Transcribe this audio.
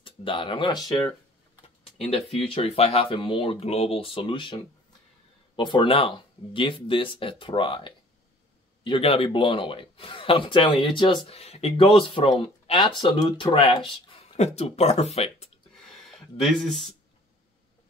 That. I'm gonna share in the future if I have a more global solution. But for now, give this a try. You're gonna be blown away. I'm telling you, it goes from absolute trash to perfect. This is